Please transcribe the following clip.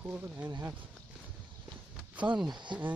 And have fun.